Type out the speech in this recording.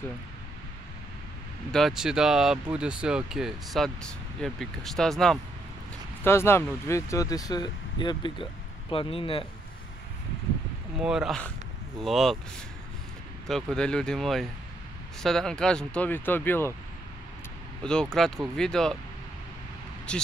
Da će da bude sve okej. Sad, jebi ga, šta znam? Šta znam, ljudi, vidite ovdje sve, jebi ga, planine, mora, lol. Tako da, ljudi moji, šta da vam kažem, to bi to bilo od ovog kratkog videa.